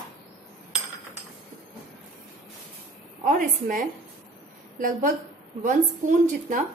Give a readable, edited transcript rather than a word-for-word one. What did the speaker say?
और इसमें लगभग 1 स्पून जितना